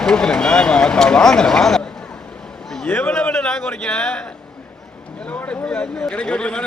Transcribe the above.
கொடுக்கல, நான் வாங்குறேன் வாங்க. எவ்வளவு நான் குறைக்க?